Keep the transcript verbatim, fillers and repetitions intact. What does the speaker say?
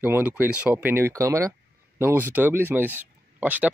Eu ando com ele só pneu e câmara. Não uso tubeless, mas acho que dá.